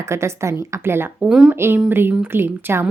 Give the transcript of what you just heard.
टाकत असताना आपल्याला ओम एम ह्रीम क्लीम.